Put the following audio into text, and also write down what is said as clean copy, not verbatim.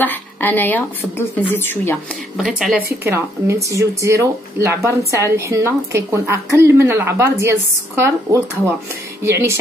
انايا فضلت نزيد شوية. بغيت على فكرة من تيجيو ديروا العبار نتاع الحنة كيكون أقل من العبار ديال السكر والقهوة، يعني.